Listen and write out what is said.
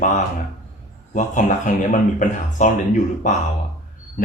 บ้างอะ ว่าความรักครั้งนี้มันมีปัญหาซ่อนเร้นอยู่หรือเปล่าอะ